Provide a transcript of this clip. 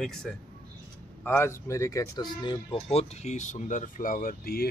Mix है। आज मेरे कैक्टस ने बहुत ही सुंदर फ्लावर दिए।